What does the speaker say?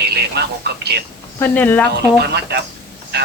เลขมา6กับ7 เพิ่นเน้นหลักหก เพิ่นมาจับ